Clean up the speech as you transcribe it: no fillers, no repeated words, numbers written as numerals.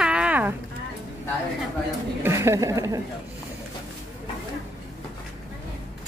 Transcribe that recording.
ค่ะ ได้ครับได้ครับ